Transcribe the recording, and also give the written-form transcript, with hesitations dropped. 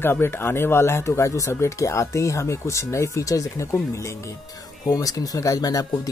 का अपडेट आने वाला है। तो गाइज उस अपडेट के आते ही हमें कुछ नए फीचर्स देखने को मिलेंगे। होम स्क्रीन में गाइज मैंने आपको।